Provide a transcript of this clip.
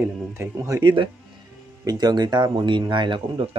Là mình thấy cũng hơi ít đấy. Bình thường người ta 1.000 ngày là cũng được.